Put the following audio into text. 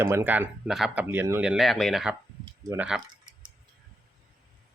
เหมือนกันนะครับ กับเหรียญแรกเลยนะครับ ดูนะครับ